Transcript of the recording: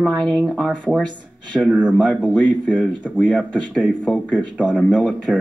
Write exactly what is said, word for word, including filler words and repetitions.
Undermining our force? Senator, my belief is that we have to stay focused on a military.